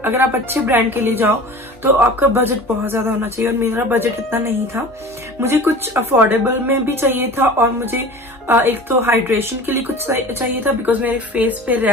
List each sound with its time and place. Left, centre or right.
0.0 s a woman's voice: right